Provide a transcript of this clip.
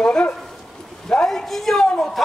よる大企業の。